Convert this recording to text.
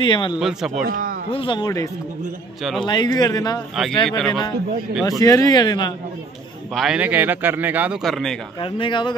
है मतलब full support, full support है इसको। चलो। और लाइक भी कर देना, सब्सक्राइब कर आगे की तरफ देना और शेयर भी कर देना। भाई ने कहना करने का तो करने का, करने का तो।